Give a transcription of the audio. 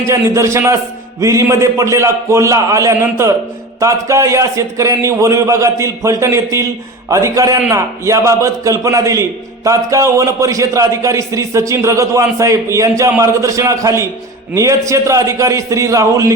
निदर्शनास विहिरीमध्ये पडलेला कोल्हा आल्यानंतर तात्काळ या शेतकऱ्यांनी वन विभागातील फलटण येथील अधिकाऱ्यांना याबाबत कल्पना दिली. तात्काळ वन परिक्षेत्र अधिकारी श्री सचिन रगतवान साहेब यांच्या मार्गदर्शनाखाली नियत क्षेत्र अधिकारी श्री राहुल.